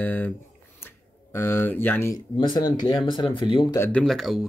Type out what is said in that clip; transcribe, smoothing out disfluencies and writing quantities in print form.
يعني مثلا تلاقيها مثلا في اليوم تقدم لك أو.